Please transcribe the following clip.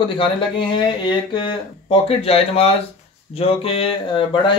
दिखाने लगे हैं एक पॉकेट जायनमाज जो कि बड़ा।